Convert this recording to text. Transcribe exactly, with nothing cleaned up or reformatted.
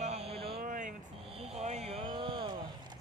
ล่างไปเลย มันสูงไปเออ